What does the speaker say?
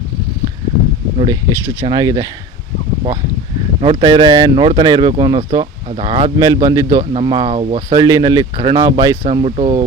ನೋಡಿ ಎಷ್ಟು ಚೆನ್ನಾಗಿದೆ. ವಾ, ನೋಡ್ತಾ ಇದ್ರೆ ನೋಡ್ತಾನೆ ಇರಬೇಕು ಅನ್ನಿಸ್ತು. ಅದಾದಮೇಲೆ ಬಂದಿದ್ದು ನಮ್ಮ ಹೊಸಳ್ಳಿನಲ್ಲಿ ಕರುಣಾ ಬಾಯ್ಸ್ ಅಂದ್ಬಿಟ್ಟು.